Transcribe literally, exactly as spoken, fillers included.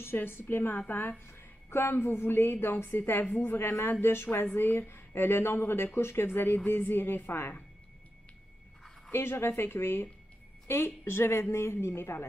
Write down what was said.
Supplémentaires comme vous voulez. Donc, c'est à vous vraiment de choisir le nombre de couches que vous allez désirer faire. Et je refais cuire et je vais venir limer par la